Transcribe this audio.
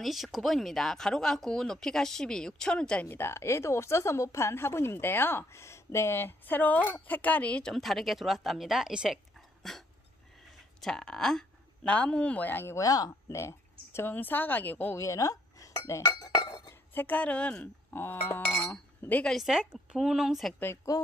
29번입니다. 가로가 9, 높이가 12, 6,000원짜리입니다. 얘도 없어서 못 판 화분인데요. 네, 새로 색깔이 좀 다르게 들어왔답니다. 이 색. 자, 나무 모양이고요. 네, 정사각이고 위에는 네, 색깔은 네 가지 색, 분홍색도 있고.